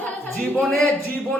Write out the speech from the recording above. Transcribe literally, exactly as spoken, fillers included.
জীবনে জীবন।